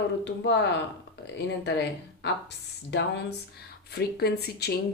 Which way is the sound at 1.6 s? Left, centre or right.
Left.